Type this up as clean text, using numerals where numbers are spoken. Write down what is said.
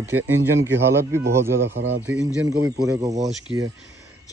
Engine की हालत भी बहुत ज़्यादा ख़राब थी, इंजन को भी पूरे को वॉश किया।